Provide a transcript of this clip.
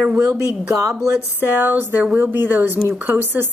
There will be goblet cells. There will be those mucosa